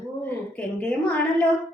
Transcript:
ഓ, കെങ്കേമാണല്ലോ.